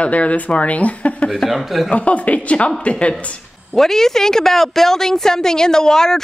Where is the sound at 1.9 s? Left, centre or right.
Left.